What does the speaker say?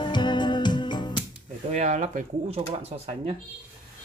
Để tôi lắp cái cũ cho các bạn so sánh nhé.